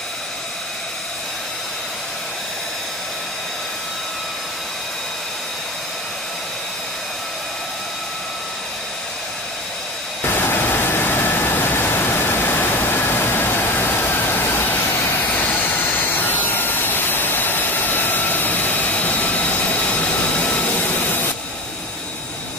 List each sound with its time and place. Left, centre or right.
10.2 s vehicle: left